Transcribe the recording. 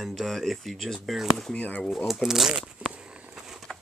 And if you just bear with me, I will open it up.